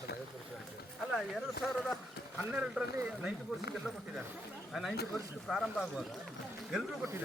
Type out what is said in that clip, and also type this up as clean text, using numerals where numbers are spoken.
ಅಲ್ಲ, 2012ರಲ್ಲಿ 94 ಎಲ್ಲ ಕೊಟ್ಟಿದ್ದಾರೆ. ಆ 94 ಪ್ರಾರಂಭ ಆಗುವಾಗ ಎಲ್ಲರೂ ಕೊಟ್ಟಿದ್ದಾರೆ.